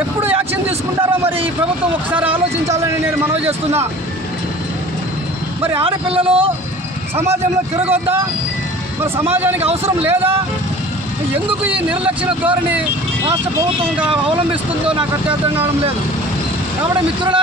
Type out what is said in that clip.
ఎప్పుడు యాక్షన్ తీసుకుంటారో మరి ఈ ప్రభుత్వం ఒకసారి ఆలోచించాలని నేను మనవి చేస్తున్నా. మరి ఆడపిల్లలు సమాజంలో తిరగొద్దా? మరి సమాజానికి అవసరం లేదా? ఎందుకు ఈ నిర్లక్ష్య ధోరణి రాష్ట్ర ప్రభుత్వం అవలంబిస్తుందో నాకు అర్థం కావడం లేదు. కాబట్టి మిత్రుల.